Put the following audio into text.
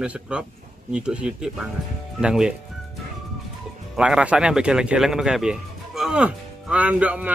Sekrop nyiduk sithik pangan. Ndang piye? Lah ngrasane ambek geleng-geleng ngono kae piye? Andak.